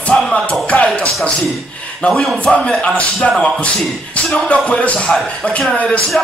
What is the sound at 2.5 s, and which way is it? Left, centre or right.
Speech, centre.